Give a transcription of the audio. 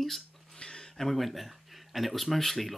And we went there, and it was mostly